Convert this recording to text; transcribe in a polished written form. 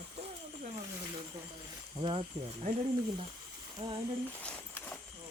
അത് ആദ്യത്തെ. അതിന്റെ അടി നിൽക്കണ്ട. അതിന്റെ അടി.